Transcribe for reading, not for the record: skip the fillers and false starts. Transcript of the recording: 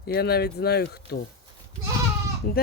Я навіть знаю хто.